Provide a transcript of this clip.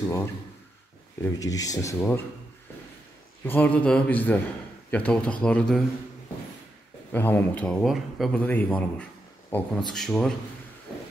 Var. Belə bir giriş hissəsi var. Yuxarıda da bizdə yataq otaqlarıdır və hamam otağı var və burada da eyvanı var. Balkona çıxışı var.